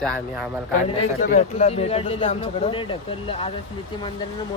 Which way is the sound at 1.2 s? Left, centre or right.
Left.